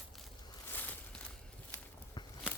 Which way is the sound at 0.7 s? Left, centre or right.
Centre.